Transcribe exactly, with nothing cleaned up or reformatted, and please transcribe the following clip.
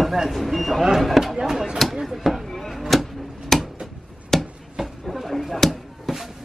咩遲啲做。